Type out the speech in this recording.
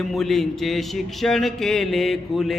मुलींचे शिक्षण केले खुले.